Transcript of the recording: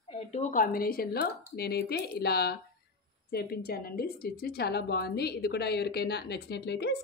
Two కాంబినేషన్లో నేనైతే ఇలా చేపించానండి స్టిచ్, చాలా బాగుంది. ఇది కూడా ఎవరికైనా నచ్చినట్లయితే.